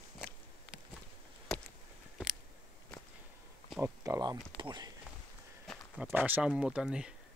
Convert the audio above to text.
Otta lamppuni. Mäpä sammutan, niin.